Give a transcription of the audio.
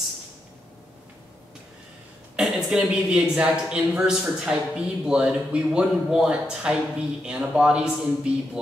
It's going to be the exact inverse for type B blood. We wouldn't want type B antibodies in B blood.